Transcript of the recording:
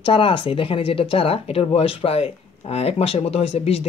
চারা আছে, দেখেন যেটা চারা, এটার বয়স প্রায় 1 মাসের মতো হয়েছে, 20 দিন।